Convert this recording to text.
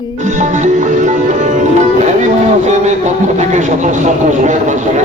মিউজিয়ামের পক্ষ থেকে সমস্ত কোচবিহারবাসীকে।